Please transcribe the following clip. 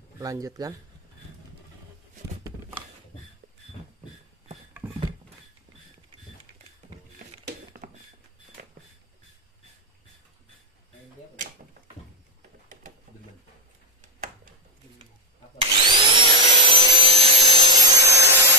Lanjutkan.